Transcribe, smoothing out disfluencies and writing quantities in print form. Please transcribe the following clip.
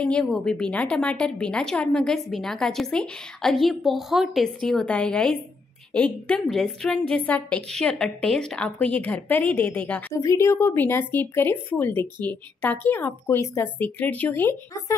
वो भी बिना टमाटर, बिना चार मगज़, बिना काजू से। और ये बहुत टेस्टी होता है गाइस, एकदम रेस्टोरेंट जैसा टेक्सचर और टेस्ट आपको ये घर पर ही दे देगा। तो वीडियो को बिना स्किप करे फुल देखिए ताकि आपको इसका सीक्रेट जो है।